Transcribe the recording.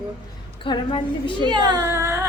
Karamelli bir şeyler. Ya.